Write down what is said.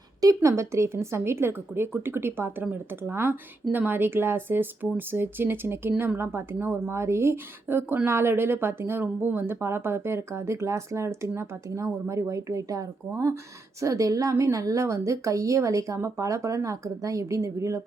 Tip number 3 friends, நம்ம வீட்டில் இருக்கக்கூடிய குட்டி குட்டி பாத்திரம் எடுத்துக்கலாம். இந்த மாதிரி கிளாஸு, ஸ்பூன்ஸு, சின்ன சின்ன கிண்ணம்லாம் பார்த்திங்கன்னா ஒரு மாதிரி நாளடைவில் பார்த்திங்கன்னா ரொம்பவும் வந்து பளபளப்பே இருக்காது. கிளாஸ்லாம் எடுத்திங்கன்னா பார்த்திங்கன்னா ஒரு மாதிரி ஒயிட் ஒயிட்டாக இருக்கும். ஸோ அது எல்லாமே நல்லா வந்து கையே வலிக்காமல் பளபளன்னு ஆக்குறது தான் எப்படி இந்த வீடியோவில்.